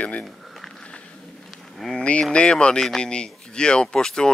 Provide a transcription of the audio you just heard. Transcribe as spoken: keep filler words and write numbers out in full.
Ni, ni nema, ni, ni, ni gdje on, pošto on.